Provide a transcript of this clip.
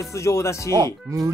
ス場だし、無